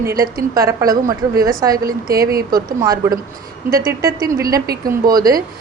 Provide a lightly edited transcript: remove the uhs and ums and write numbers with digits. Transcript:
நிலத்தின் பரப்பளவு மற்றும் விவசாயிகளின் தேவையை பொறுத்து மாறுபடும். இந்த திட்டத்தின் விண்ணப்பிக்கும் போது.